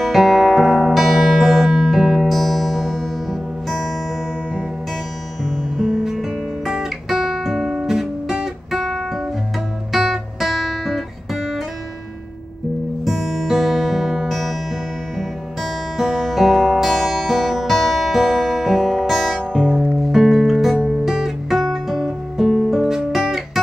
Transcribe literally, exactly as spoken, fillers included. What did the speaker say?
(no speech)